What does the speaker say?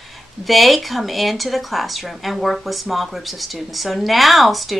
They come into the classroom and work with small groups of students. So now students